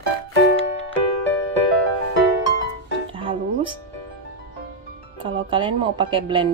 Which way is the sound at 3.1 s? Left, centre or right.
Centre.